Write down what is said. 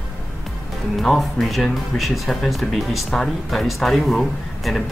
The north region, which happens to be his study room, and the